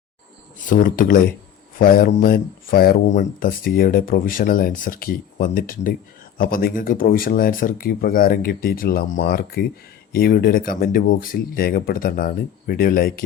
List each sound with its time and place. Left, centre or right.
0.7 s speech: left